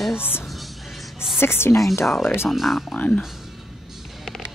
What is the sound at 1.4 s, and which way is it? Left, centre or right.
A woman's voice, left.